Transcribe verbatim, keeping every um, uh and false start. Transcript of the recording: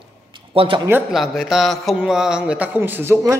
Quan trọng nhất là người ta không người ta không sử dụng ấy.